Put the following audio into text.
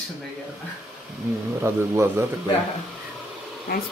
Наверное. Радует глаза такой. Да. Он.